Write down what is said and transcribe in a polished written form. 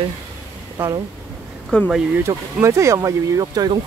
大佬，佢唔係搖搖欲，唔係即係又唔係搖搖欲墜咁。